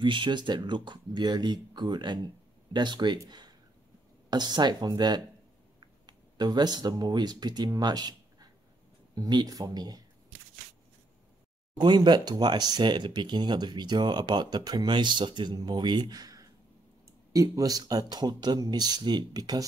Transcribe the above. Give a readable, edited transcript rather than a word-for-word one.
Visuals that look really good, and that's great. Aside from that, the rest of the movie is pretty much mid for me. Going back to what I said at the beginning of the video about the premise of this movie, it was a total mislead because